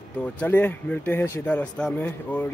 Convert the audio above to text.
तो चलिए मिलते हैं सीधा रास्ता में। और।